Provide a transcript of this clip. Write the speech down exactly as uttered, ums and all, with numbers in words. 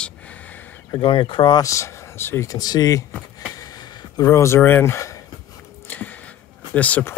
Are going across, so you can see the rows are in. This support.